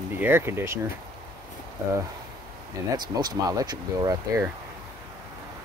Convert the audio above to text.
The air conditioner, and that's most of my electric bill right there.